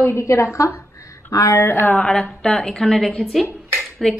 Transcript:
ওইদিকে রাখা, আর একটা এখানে রেখেছি। দেখতে।